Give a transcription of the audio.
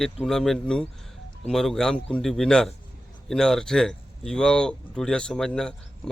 ટુર્નામેન્ટનું અમારું ગામ કુંડી વિનાર એના અર્થે યુવાઓ ધોડિયા સમાજના.